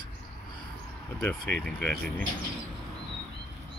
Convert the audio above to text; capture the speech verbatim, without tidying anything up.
But they're fading gradually.